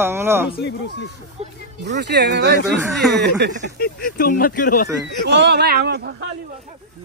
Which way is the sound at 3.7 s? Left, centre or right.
Left.